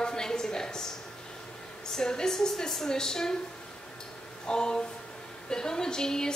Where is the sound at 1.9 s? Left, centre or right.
Centre.